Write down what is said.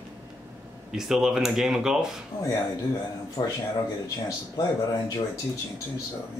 You still loving the game of golf? Oh yeah, I do. And unfortunately, I don't get a chance to play, but I enjoy teaching too, so.